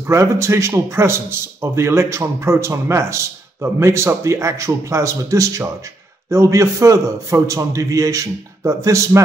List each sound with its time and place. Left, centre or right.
0.0 s a man's voice: right